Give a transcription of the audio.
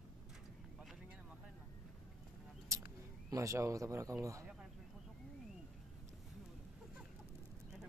Masya Allah, tabarakallah.